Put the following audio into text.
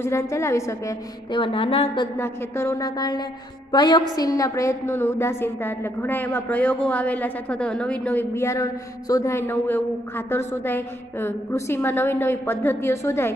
ગુજરાન ચલાવી શકે તેવા નાના કદના ખેતરોના કારણે. પ્રયોગશીલના પ્રયત્નોનું ઉદાસીનતા, એટલે ઘણા એવા પ્રયોગો આવેલા છે અથવા તો નવી નવી બિયારણ શોધાય, નવું એવું ખાતર શોધાય, કૃષિમાં નવી નવી પદ્ધતિઓ શોધાય.